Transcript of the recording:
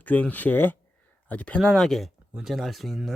주행 시에 아주 편안하게 운전할 수 있는.